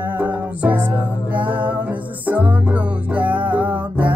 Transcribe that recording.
Down, down, down as the sun goes down, down.